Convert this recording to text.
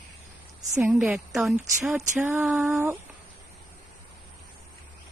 แสงแดดตอนเช้าเช้า